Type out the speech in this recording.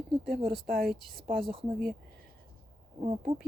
Виростають з пазух нові пуп'янки.